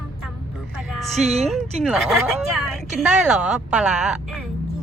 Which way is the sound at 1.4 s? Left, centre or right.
Centre.